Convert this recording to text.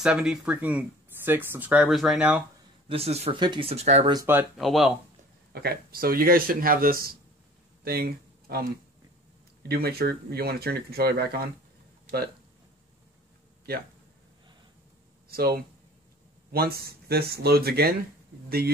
70 freaking 6 subscribers right now. This is for 50 subscribers, but oh well. Okay, so you guys shouldn't have this thing. You do make sure you want to turn your controller back on, but yeah. So once this loads again, the